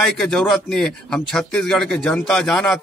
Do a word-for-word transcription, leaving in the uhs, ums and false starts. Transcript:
के जरूरत नहीं है। हम छत्तीसगढ़ के जनता जाना।